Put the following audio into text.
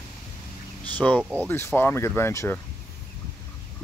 So all this farming adventure.